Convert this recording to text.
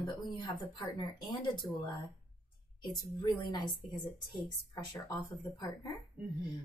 But when you have the partner and a doula, it's really nice because it takes pressure off of the partner.